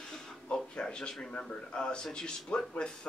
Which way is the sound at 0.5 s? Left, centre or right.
Centre.